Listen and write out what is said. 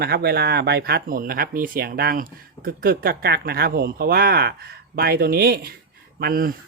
นะครับ เวลาใบพัดหมุนนะครับ มีเสียงดังกึกกึกกักกักนะครับผมเพราะว่าใบตัวนี้มัน